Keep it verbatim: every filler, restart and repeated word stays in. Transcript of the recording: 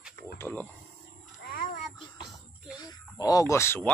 Putol oh. Wow, a big city. August one.